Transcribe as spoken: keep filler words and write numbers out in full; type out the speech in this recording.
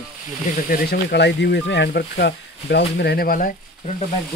देख सकते हैं रेशम की कढ़ाई दी हुई है इसमें, हैंडवर्क का ब्लाउज में रहने वाला है। फ्रंट और बैक।